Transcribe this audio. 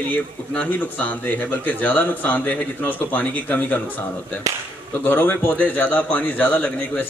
लिए उतना ही नुकसानदेह है, बल्कि ज़्यादा नुकसानदेह है जितना उसको पानी की कमी का नुकसान होता है। तो घरों में पौधे ज़्यादा पानी ज़्यादा लगने की वजह।